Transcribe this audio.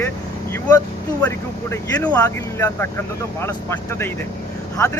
ಇವತ್ತುವರೆಗೂ ಕೂಡ ಏನೂ ಆಗಿರಲಿಲ್ಲ ಅಂತಕ್ಕಂಥದ್ದು ಭಾಳ ಸ್ಪಷ್ಟತೆ ಇದೆ. ಆದರೆ.